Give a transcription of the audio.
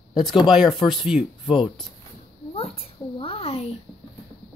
Let's go buy your first vote. What? Why?